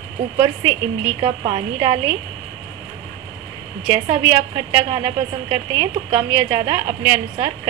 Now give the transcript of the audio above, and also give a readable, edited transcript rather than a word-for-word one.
ऊपर से इमली का पानी डालें। जैसा भी आप खट्टा खाना पसंद करते हैं तो कम या ज़्यादा अपने अनुसार।